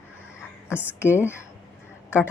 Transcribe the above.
আজকে।